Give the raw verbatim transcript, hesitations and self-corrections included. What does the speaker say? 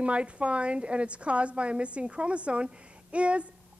Might find, and it's caused by a missing chromosome, is